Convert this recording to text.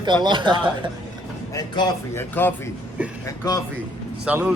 A lot. And coffee, and coffee, and coffee. Salud.